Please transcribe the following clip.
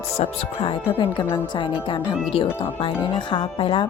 Subscribe เพื่อเป็นกำลังใจในการทำวิดีโอต่อไปด้วยนะคะ ไปแล้ว